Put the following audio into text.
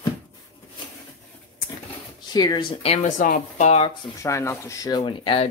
Here's an Amazon box. I'm trying not to show any